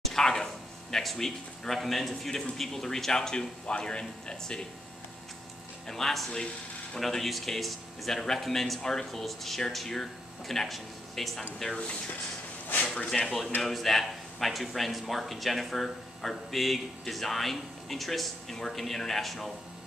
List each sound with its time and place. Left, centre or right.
0.0 s a sound: centre
0.9 s speech: centre
5.9 s speech: centre
13.1 s speech: centre